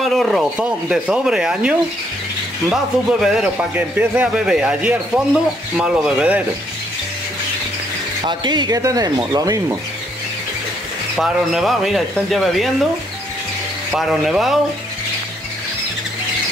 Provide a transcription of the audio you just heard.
Pájaros rojos son de sobreaño, va a su bebedero para que empiece a beber allí al fondo, más los bebederos. Aquí, ¿qué tenemos? Lo mismo. Pájaros nevados, mira, están ya bebiendo. Pájaros nevados.